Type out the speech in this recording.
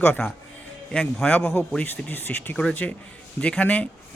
কথা এক ভয়াবহ পরিস্থিতির সৃষ্টি করেছে, যেখানে।